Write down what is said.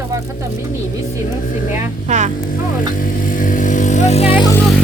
แต่ว่าเขาจะมีหนี้มีสินจังซี่แหม ค่ะ เฮา ว่าไงเฮา